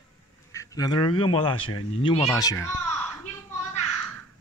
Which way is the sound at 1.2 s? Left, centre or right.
Centre.